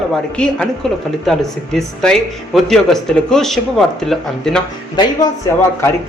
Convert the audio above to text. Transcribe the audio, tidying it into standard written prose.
వారికి అనుకూల ఫలితాలు సిద్ధిస్తాయి. ఉద్యోగస్తులకు శుభవార్తలు అందిన దైవ సేవా కార్యక్రమం.